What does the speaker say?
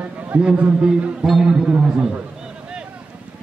ଇଏ ହେଉଛନ୍ତି ବାହିନୀପତି ମହାଶୟ।